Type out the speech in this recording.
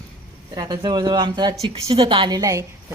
तर आता जवळजवळ आमचा चिक शिजत आलेला आहे. तर